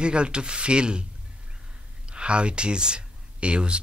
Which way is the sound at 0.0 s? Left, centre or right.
Right.